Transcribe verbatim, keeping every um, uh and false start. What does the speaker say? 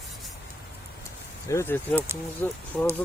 Evet, etrafımızda fazla.